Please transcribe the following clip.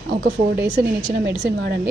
ఒక 4 డేస్ నేను ఇచ్చిన మెడిసిన్ వాడండి.